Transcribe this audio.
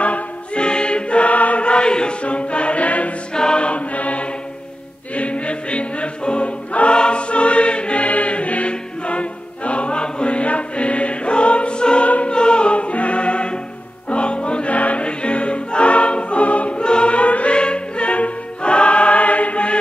Sita reiður sum teir elska nógv. Dimmi finnur fugl á síni hillu, tó hann víða fer um sund og fjørð. Okkum lærir jú tann fuglur villur, heim.